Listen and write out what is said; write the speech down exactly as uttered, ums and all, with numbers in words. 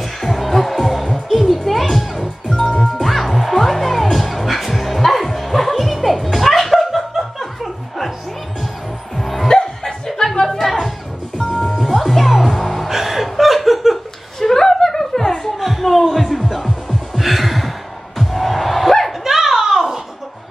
Imiter. Classe, posez. Imiter. Je sais pas quoi faire. Ok. Je sais vraiment pas quoi faire. Passons maintenant au résultat. Ouais. Non.